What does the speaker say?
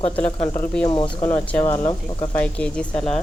కొత్తలో కంట్రోల్ బియ్యం మోసుకొని వచ్చేవాళ్ళం, ఒక 5 kgs అలా.